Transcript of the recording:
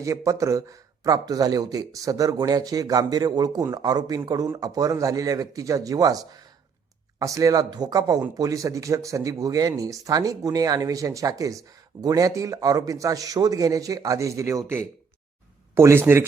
पत्र प्राप्त झाले होते. सदर गुन्ह्याचे गांभीर्य ओळखून आरोपींकडून अपहरण झालेल्या व्यक्तीच्या जीवास असलेला धोका पाहून पोलीस अधीक्षक संदीप घुगे यांनी स्थानिक गुन्हे अन्वेषण शाखेस गुन्ह्यातील आरोपींचा शोध घेण्याचे आदेश दिले होते. पोलीस निरीक्षक.